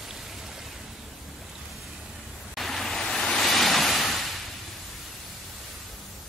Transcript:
(no speech)